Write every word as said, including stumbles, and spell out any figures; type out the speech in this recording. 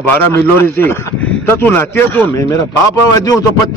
बारह मिलो रही थी तो तू नाती तू मैं मेरा बाप आवा दूं तो।